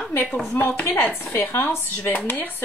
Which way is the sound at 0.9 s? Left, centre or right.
Left.